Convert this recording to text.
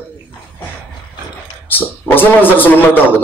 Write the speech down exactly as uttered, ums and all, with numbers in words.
Vasanthabalan sir சொன்ன மாதிரி தான் வந்து.